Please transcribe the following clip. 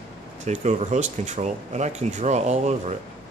Take over host control, and I can draw all over it.